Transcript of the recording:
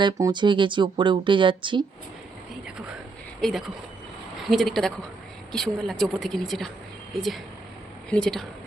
পৌঁছে গেছি, উপরে উঠে যাচ্ছি। এই দেখো, এই দেখো, নিচের দিকটা দেখো কি সুন্দর লাগছে ওপর থেকে নিচেটা, এই যে নিচেটা।